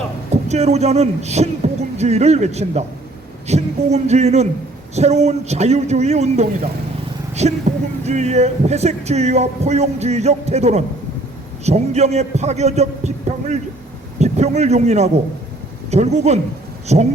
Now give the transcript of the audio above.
국제로자는 신복음주의를 외친다. 신복음주의는 새로운 자유주의 운동이다. 신복음주의의 회색주의와 포용주의적 태도는 성경의 파괴적 비평을 용인하고 결국은